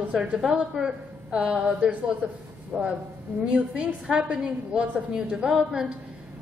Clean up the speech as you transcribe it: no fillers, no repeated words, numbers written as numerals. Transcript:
Our developer, there's lots of new things happening, lots of new development.